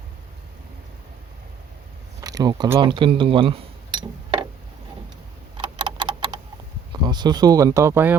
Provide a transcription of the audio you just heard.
โลกก็ร้อนขึ้นทุกวัน ก็สู้ๆ กันต่อไปครับ